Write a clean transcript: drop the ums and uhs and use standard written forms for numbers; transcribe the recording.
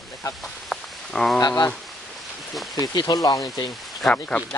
นะครับ อ๋อ แล้วก็คือที่ทดลองจริงๆ ครับ ตอนนี้กรีด